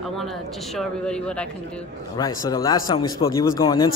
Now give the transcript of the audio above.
I want to just show everybody what I can do. All right, so the last time we spoke, you was going into